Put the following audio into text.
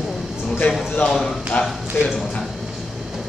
怎么可以不知道呢？来，这个怎么看？